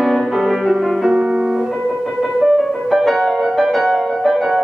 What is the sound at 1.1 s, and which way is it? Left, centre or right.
Music, centre.